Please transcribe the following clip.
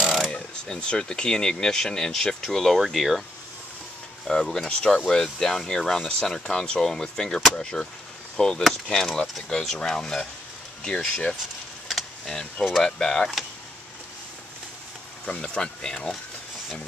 Insert the key in the ignition and shift to a lower gear. We're going to start with down here around the center console, and with finger pressure pull this panel up that goes around the gear shift and pull that back from the front panel. And we're